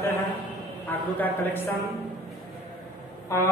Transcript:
हैं आंकड़ों का कलेक्शन।